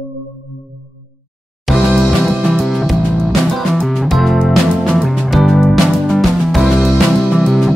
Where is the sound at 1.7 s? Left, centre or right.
Centre.